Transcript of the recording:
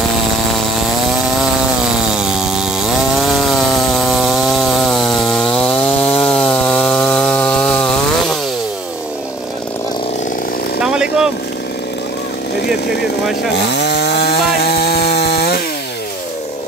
अस्सलाम वालेकुम। खैरियत खैरियत माशाअल्लाह।